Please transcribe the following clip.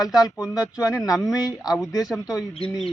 ఫలితాలు పొందొచ్చు అని నమ్మి ఆ ఉద్దేశంతో దీన్ని.